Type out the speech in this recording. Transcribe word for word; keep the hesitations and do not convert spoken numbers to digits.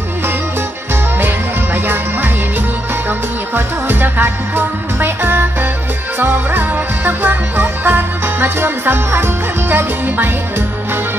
แม้ว่ายังไม่มีน้องนี่ขอจองจะขัดข้องไม่เออสองเราตั้งครั้งพบกันมาเชื่อมสัมพันธ์กันจะดีไหมเอ่ย